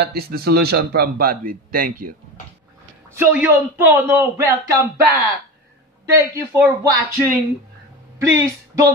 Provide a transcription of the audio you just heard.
That is the solution from Budwig. Thank you. So yun po, no? Welcome back! Thank you for watching. Please don't